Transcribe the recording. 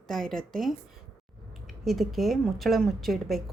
ಇರುತ್ತೆ. ಇದಕ್ಕೆ ಮುಚ್ಚಳ ಮುಚ್ಚಿಡಬೇಕು.